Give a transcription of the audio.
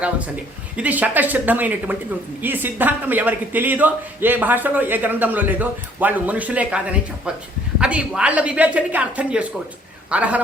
రావాల్సిందే. ఇది శతసిద్ధమైనటువంటిది ఉంటుంది. ఈ సిద్ధాంతం ఎవరికి తెలియదో, ఏ భాషలో ఏ గ్రంథంలో లేదో వాళ్ళు మనుషులే కాదని చెప్పచ్చు. అది వాళ్ళ వివేచనకి అర్థం చేసుకోవచ్చు. హరహర.